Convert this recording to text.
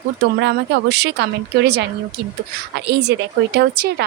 তোমরা আমাকে অবশ্যই কমেন্ট করে জানিও কিন্তু। আর এই যে দেখো, এটা হচ্ছে।